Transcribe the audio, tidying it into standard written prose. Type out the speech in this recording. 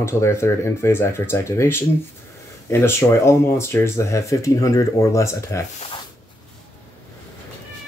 Until their third end phase after its activation, and destroy all monsters that have 1500 or less attack.